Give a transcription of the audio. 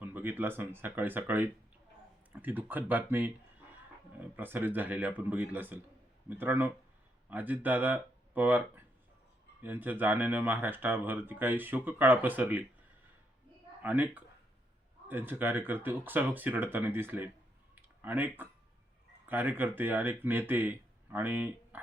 आपण बघितलं असेल, सकाळी सकाळी ती दुःखद बातमी प्रसारित झालेली आपण बघितलं असेल. मित्रांनो, अजितदादा पवार यांच्या जाण्यानं महाराष्ट्राभर जी काही शोककळा पसरली, अनेक त्यांचे कार्यकर्ते उक्साबुक्सी रडताना दिसले. अनेक कार्यकर्ते, अनेक नेते आणि